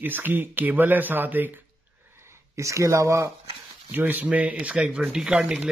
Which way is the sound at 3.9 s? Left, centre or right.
Right.